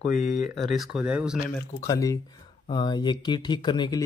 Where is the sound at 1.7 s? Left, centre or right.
Centre.